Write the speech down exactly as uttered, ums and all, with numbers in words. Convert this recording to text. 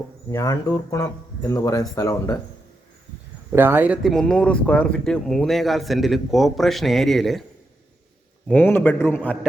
ഞാണ്ടൂർക്കുണം എന്ന് പറയുന്ന സ്ഥലമുണ്ട്. ഒരു ആയിരത്തി മുന്നൂറ് സ്ക്വയർ ഫീറ്റ് മൂന്നേകാൽ സെൻറ്റിൽ കോർപ്പറേഷൻ ഏരിയയിൽ മൂന്ന് ബെഡ്റൂം അറ്റാ.